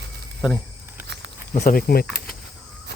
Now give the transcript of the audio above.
Tani. Nasa mikmik.